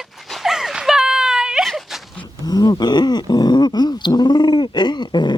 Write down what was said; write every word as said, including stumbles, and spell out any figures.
By.